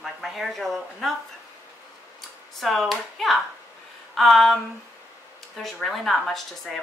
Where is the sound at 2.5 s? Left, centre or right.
Centre.